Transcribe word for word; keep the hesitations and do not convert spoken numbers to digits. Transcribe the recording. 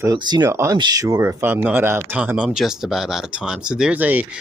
Folks, you know, I'm sure if I'm not out of time, I'm just about out of time. So there's a